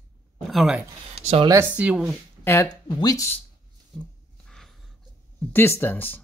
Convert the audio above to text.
All right, so let's see at which distance.